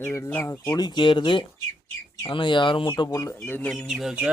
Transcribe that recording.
இதெல்லாம் கோழி கேறுது, ஆனால் யாரும் முட்டை போடல. இந்த இந்த இந்த.